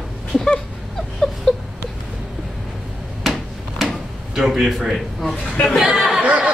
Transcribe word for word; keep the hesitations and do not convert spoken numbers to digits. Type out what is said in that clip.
Don't be afraid. Okay.